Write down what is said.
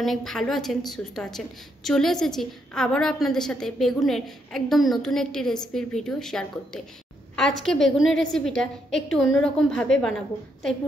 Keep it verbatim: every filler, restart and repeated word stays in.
অনেক ভালো আছেন, সুস্থ আছেন। চলে এসেছি আবারও আপনাদের সাথে বেগুনের একদম নতুন একটি রেসিপির ভিডিও শেয়ার করতে। আজকে বেগুনের রেসিপিটা একটু অন্যরকমভাবে বানাবো, তাই।